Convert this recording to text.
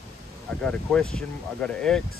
I got a question, I got an X.